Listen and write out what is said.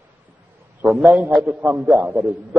So man had to come down. That is,